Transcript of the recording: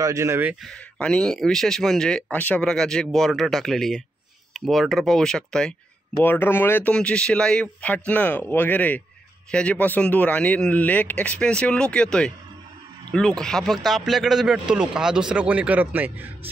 काळजी नव्हे. आणि विशेष म्हणजे अशा प्रकारची एक बॉर्डर टाकलेली आहे. बॉर्डर पाहू शकताय. बॉर्डरमुळे तुमची शिलाई फाटणं वगैरे ह्याच्यापासून दूर आणि लेक एक्सपेन्सिव्ह लुक येतोय. लुक हा फक्त आपल्याकडेच भेटतो, लुक हा दुसरं कोणी करत नाही.